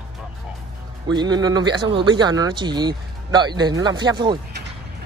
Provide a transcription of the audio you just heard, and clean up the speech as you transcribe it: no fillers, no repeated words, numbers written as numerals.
Ui, nó vẽ xong rồi, bây giờ nó chỉ đợi để nó làm phép thôi.